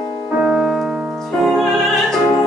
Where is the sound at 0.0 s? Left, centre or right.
Centre.